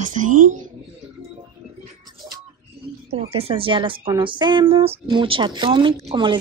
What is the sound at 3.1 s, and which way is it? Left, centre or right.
Speech, centre.